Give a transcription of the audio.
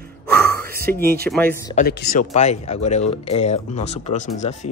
Seguinte, mas olha aqui seu pai, agora é o nosso próximo desafio.